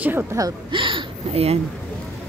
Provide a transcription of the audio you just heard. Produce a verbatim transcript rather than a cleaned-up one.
Shout out. Ayan.